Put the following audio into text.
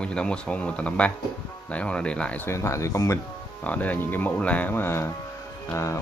0981 61883. Đấy, hoặc là để lại số điện thoại dưới comment. Đó, đây là những cái mẫu lá mà.